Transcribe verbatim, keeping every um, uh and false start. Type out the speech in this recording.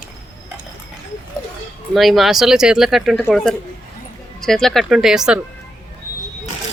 మా ఈ మాస్టర్లు చేతిలో కట్టుంటే కొడతారు, చేతిలో కట్టుంటే వేస్తారు.